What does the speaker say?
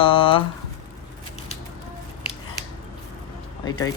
Wait, wait.